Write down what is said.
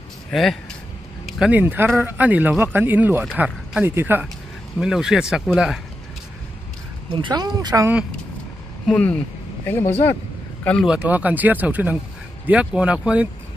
He kan in thar ani lova, kan in luah thar ani tih kha min lo hriat sak ula. Hmun hrang hrang, hmun engemaw zat kan luah tawh a, kan chhiar chho thin ang. Diakkawnah khuanin.